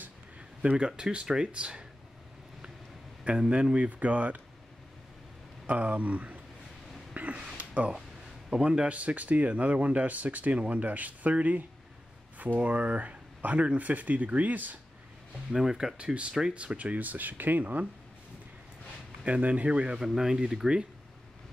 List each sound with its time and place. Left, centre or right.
0.6 s speech: centre
3.3 s speech: right
5.7 s speech: right
7.2 s a sound: right
8.5 s speech: centre
8.8 s speech: right
15.5 s speech: centre; by 17.8 s right
19.2 s speech: right